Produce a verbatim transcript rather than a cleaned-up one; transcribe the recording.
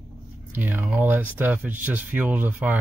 You know, all that stuff, it's just fuel to the fire.